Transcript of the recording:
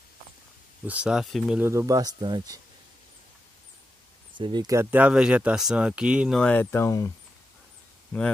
O SAF melhorou bastante. Você vê que até a vegetação aqui não é tão... Não é.